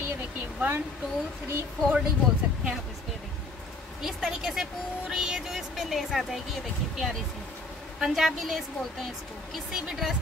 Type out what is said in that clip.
ये देखिए 1 2 3 4 D बोल सकते हैं आप इस पे। देखिए इस तरीके से पूरी ये जो इस पे लेस आ जाएगी, ये देखिए प्यारी सी पंजाबी लेस बोलते हैं इसको। किसी भी ड्रेस।